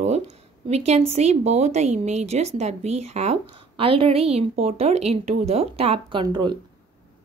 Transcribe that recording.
We can see both the images that we have already imported into the tab control.